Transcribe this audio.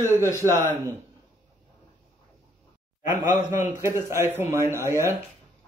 Geschlagen. Dann brauche ich noch ein drittes Ei von meinen Eiern.